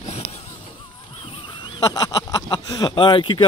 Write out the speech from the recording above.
All right, keep going.